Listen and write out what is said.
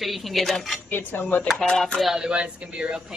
Sure you can get to them with the cutoff wheel, otherwise it's gonna be a real pain.